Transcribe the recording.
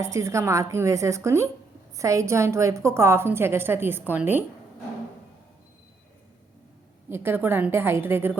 గా మార్కింగ్ వేసేసుకుని side joint వైపుకు ఒక half inch extra తీసుకోండి. ఇక్కడ కూడా అంటే హైట్ దగ్గర.